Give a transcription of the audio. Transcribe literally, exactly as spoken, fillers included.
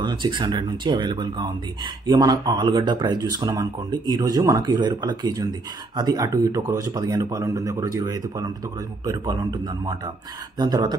Thousand six hundred నుంచి అవైలబుల్గా ఉంది. ఇక మనం ఆలుగడ్డ ప్రైస్ చూసుకున్నాం అనుకోండి, ఈరోజు మనకు ఇరవై రూపాయల కేజీ ఉంది. అది అటు ఇటు ఒక రోజు పదిహేను రూపాయలు ఉంటుంది, ఒక రోజు ఇరవై ఐదు రూపాయలు ఉంటుంది, ఒక రోజు ముప్పై రూపాయలు ఉంటుంది అనమాట. దాని తర్వాత.